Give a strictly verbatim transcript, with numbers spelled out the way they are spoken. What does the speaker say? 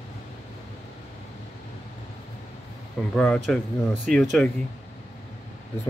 From Bride Chucky, uh, Seal Chucky. This